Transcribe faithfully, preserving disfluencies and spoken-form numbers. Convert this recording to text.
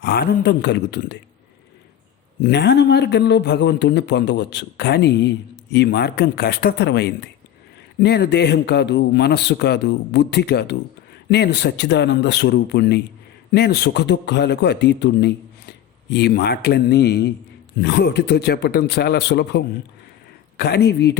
ఆనందం కలుగుతుంది. జ్ఞాన మార్గంలో భగవంతుణ్ణి పొందవచ్చు, కానీ ఈ మార్గం కష్టతరమైంది. నేను దేహం కాదు, మనస్సు కాదు, బుద్ధి కాదు, నేను సచ్చిదానంద స్వరూపుణ్ణి, నేను సుఖదుఖాలకు అతీతుణ్ణి. ఈ మాటలన్నీ నోటితో చెప్పటం చాలా సులభం, కానీ వీటి